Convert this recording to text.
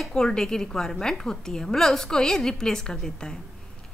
Cold day की requirement होती है, मतलब उसको ये रिप्लेस कर देता है।